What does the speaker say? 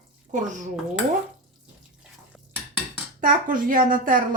Коржу. Також я натерла.